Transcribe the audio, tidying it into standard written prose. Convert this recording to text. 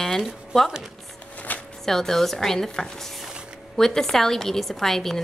And Walgreens. So those are in the front, with the Sally Beauty Supply being in